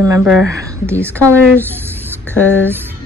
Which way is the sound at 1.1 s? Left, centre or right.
Centre.